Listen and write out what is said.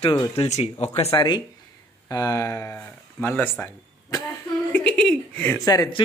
తులసి ఒక్కసారి మళ్ళీ వస్తాను. సరే.